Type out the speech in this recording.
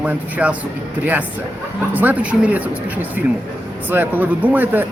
Момент часу і трясся. От знаєте, чим міряється успішність фільму? Це коли ви думаєте,